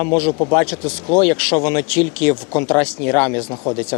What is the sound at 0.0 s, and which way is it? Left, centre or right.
Speech, left.